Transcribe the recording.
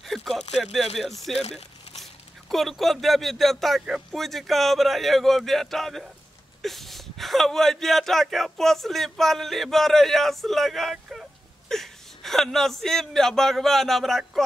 कते देवे से कोन कोन देवी देवता के पूज के हमरा एगो बेटा भेल, वही बेटा के पोसली पालली बड़े आस लगा के नसीब में भगवान हमरा।